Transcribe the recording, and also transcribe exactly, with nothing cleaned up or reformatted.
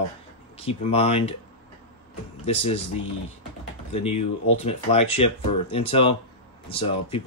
Keep in mind, this is the, the new ultimate flagship for Intel, so people